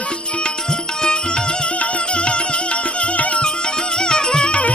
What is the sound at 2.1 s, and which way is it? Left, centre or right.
Music, left.